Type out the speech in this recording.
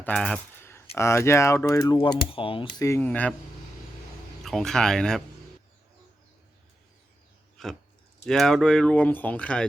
ตาครับ ยาวโดยรวมของซิงนะครับ ของข่ายนะครับ ครับ ยาวโดยรวมของข่าย